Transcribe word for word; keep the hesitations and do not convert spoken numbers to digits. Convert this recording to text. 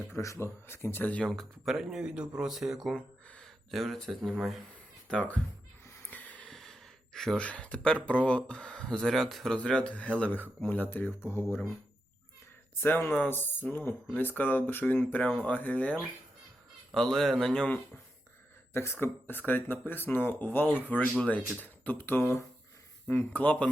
Пройшло з кінця зйомки попереднього відео про цей акум, то я вже це знімаю. Так. Що ж, тепер про заряд, розряд гелевих акумуляторів поговоримо. Це у нас, ну, не сказав би, що він прям А Г М, але на ньому, так сказати, написано Valve Regulated. Тобто м, клапан.